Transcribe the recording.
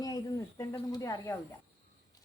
ഇത് നിർത്തേണ്ടതും കൂടി അറിയാവില്ല.